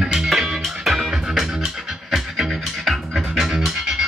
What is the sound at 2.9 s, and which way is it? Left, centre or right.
Music, centre.